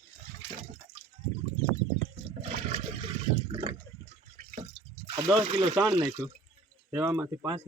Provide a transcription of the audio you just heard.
આ 10 કિલો સાણ નાખ્યું, એવામાંથી 5.